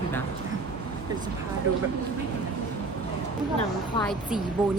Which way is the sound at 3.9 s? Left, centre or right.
Centre.